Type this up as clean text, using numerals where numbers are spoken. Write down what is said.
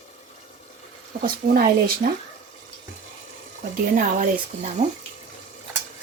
ఒక spoon oil వేసిన, కొద్దిగానే ఆవాలు వేసుకుందాము.